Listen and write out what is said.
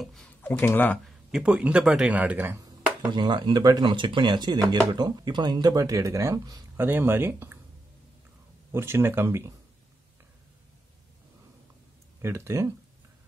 ஓகேங்களா? இப்போ இந்த பேட்டரி நான் எடுக்கிறேன். ஓகேங்களா? இந்த பேட்டரி நம்ம செக் பண்ணியாச்சு, இது இங்கே இருக்கட்டும். இப்போ நான் இந்த பேட்டரி எடுக்கிறேன். அதே மாதிரி ஒரு சின்ன கம்பி எடுத்து